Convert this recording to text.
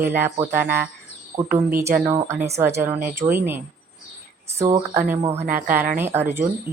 પોતાના કુટુંબીજનો અને સ્વજનોને જોઈને શોક અને મોહના કારણે અર્જુન.